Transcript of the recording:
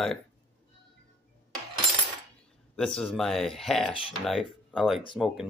This is my hash knife. I like smoking.